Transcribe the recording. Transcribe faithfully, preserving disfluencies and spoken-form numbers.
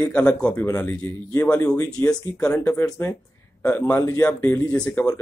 एक अलग कॉपी बना लीजिए। ये वाली हो गई जीएस की। करंट अफेयर्स में मान लीजिए आप डेली जैसे कवर।